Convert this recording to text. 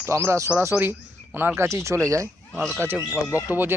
তো আমরা সরাসরি ওনার কাছেই চলে যাই, ওনার কাছে বক্তব্য।